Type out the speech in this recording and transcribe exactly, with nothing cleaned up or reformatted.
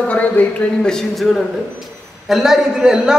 കുറേ wait training മെഷീൻസുകളുണ്ട്. എല്ലാ രീതിയിലും എല്ലാ.